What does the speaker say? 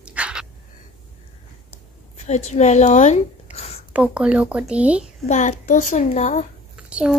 Fudgemelon, Poco Loco दी बात तो सुनना। क्यों?